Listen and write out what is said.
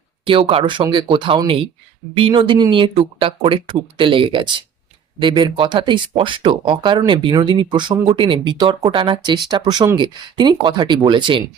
কেউ কারোর সঙ্গে কোথাও নেই, বিনোদিনী নিয়ে টুকটাক করে ঠুকতে লেগে গেছে। দেবের কথাতেই স্পষ্ট, অকারণে বিনোদিনী প্রসঙ্গ টেনে বিতর্ক টানার চেষ্টা প্রসঙ্গে তিনি কথাটি বলেছেন।